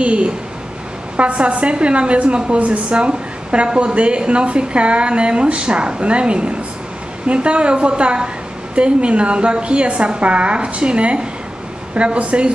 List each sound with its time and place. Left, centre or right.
0.0 s a woman's voice: right